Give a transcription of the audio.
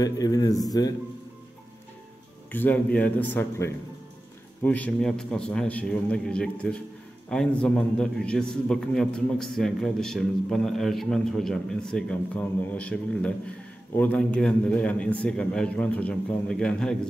Evinizde güzel bir yerde saklayın. Bu işlemi yaptıktan sonra her şey yoluna girecektir. Aynı zamanda ücretsiz bakım yaptırmak isteyen kardeşlerimiz bana Ercüment Hocam Instagram kanalına ulaşabilirler. Oradan gelenlere, yani Instagram Ercüment Hocam kanalına gelen herkese